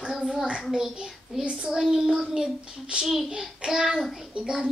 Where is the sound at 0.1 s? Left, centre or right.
Centre.